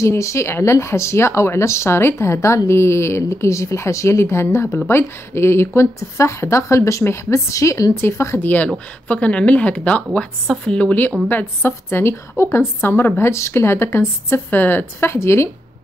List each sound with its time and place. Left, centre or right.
0.0 s speech: left
8.4 s speech: left